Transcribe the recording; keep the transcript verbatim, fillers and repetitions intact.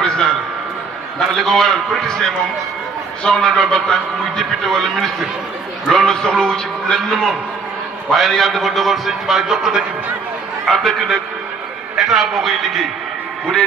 Président la, ndax li ko waral, politicien moom soxla doom ba tànk muy député wala ministre, loolu nag soxlawu ci lenn moom. Waaye nag Yàlla dafa dogal Sëñ Tuubaa jox ko dëkk bi. Ab dëkk nag, état moo koy liggéey bu dee.